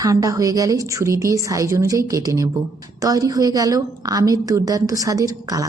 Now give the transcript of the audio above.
ঠান্ডা হয়ে গেলে ছুরি দিয়ে সাইজ অনুযায়ী কেটে নেব। তৈরি হয়ে গেল আমের দুর্দান্ত স্বাদের।